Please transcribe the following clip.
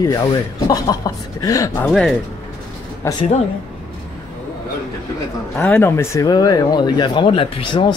Ah ouais. Ah ouais. Ah, c'est dingue, hein. Ah ouais, non, mais c'est... Ouais, il y a vraiment de la puissance.